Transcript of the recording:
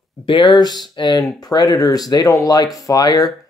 Bears and predators, they don't like fire.